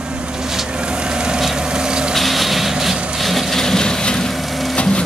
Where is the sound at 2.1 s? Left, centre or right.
Centre.